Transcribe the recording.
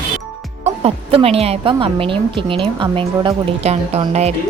10 മണിയായപ്പം അമ്മിണിയും കിങ്ങിണിയും അമ്മയും കൂടെ കൂടിയിട്ടാണ് കേട്ടോ ഉണ്ടായിരുന്നത്.